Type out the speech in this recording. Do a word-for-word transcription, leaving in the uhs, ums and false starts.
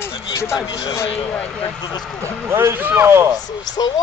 Ой, що?